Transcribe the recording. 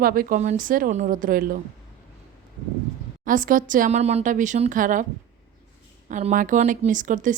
ভাবে কমেন্টসের অনুরোধ রইল। আজকে হচ্ছে আমার মনটা ভীষণ খারাপ, আর মাকে অনেক মিস করতেছি।